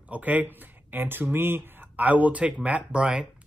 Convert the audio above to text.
Okay? And to me, I will take Matt Bryant.